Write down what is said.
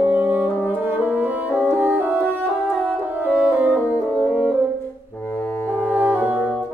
(no speech)